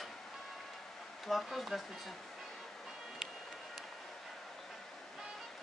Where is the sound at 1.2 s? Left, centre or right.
Centre.